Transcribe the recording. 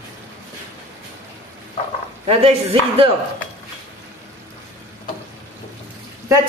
Ad as-zeydeɣ.